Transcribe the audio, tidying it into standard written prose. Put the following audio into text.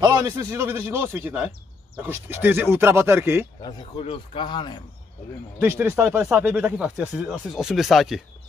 Hele, myslím si, že to vydrží dlouho svítit, ne? Jako 4 ultra baterky. Já se chodil s Kahanem. Ty 455 byly taky v akci, asi z 80.